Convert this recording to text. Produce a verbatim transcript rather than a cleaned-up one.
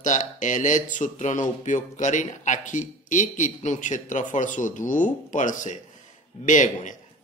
LH સૂત્રનો ઉપયોગ કરીને આખી એક ઈંટનું ક્ષેત્રફળ શોધવું પડશે. બે ગુણ્યા.